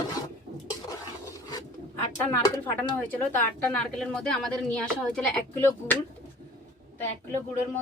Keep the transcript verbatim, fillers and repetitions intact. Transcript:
আটটা নারকেল ফাটানো হয়েছিল। তো আটটা নারকেলের মধ্যে আমাদের নিয়ে আসা হয়েছিল এক কিলো গুড়। তো এক কিলো গুড়ের মধ্যে।